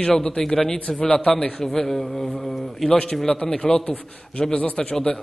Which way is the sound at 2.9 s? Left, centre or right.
Left.